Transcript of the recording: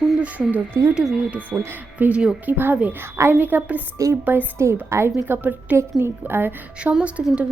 সুন্দর সুন্দর beautiful video, কীভাবে আই মেকআপের step by step, I মেকআপের টেকনিক সমস্ত কিন্তু।